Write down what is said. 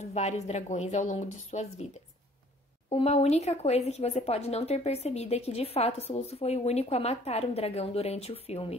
Vários dragões ao longo de suas vidas. Uma única coisa que você pode não ter percebido é que, de fato, Soluço foi o único a matar um dragão durante o filme.